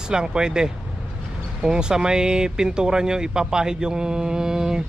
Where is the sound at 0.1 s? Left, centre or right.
Centre.